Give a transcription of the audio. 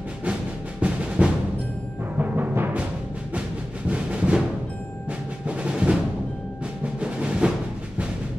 (no speech)